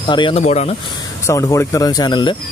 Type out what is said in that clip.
അറിയാവുന്ന ബോർഡാണ് sound holic എന്ന് പറയുന്ന ചാനലിൽ.